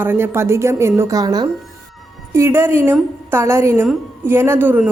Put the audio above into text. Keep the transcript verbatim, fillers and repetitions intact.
പറഞ്ഞ പതികം എന്നു കാണാം. ഇടറിനും തളരിനും എനതൊരു.